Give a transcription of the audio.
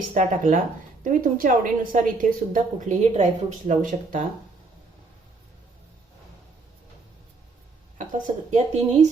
पिस्ता टाकला. तुम्ही तुमच्या आवडीनुसार इथे सुद्धा कुठलेही ड्रायफ्रूट्स लावू शकता. आता या तिन्ही.